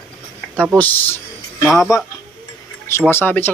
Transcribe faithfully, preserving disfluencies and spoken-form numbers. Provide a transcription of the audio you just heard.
Tapos mahaba. Sumasabit sa